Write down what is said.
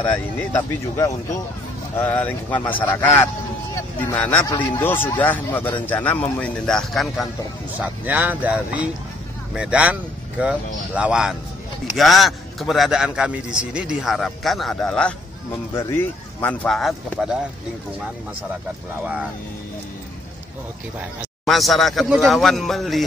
Ini tapi juga untuk lingkungan masyarakat, di mana Pelindo sudah berencana memindahkan kantor pusatnya dari Medan ke Belawan. Tiga, keberadaan kami di sini diharapkan adalah memberi manfaat kepada lingkungan masyarakat Belawan. Oke, Pak. Masyarakat Belawan melihat.